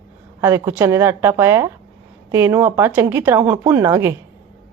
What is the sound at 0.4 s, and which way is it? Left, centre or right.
Speech, centre.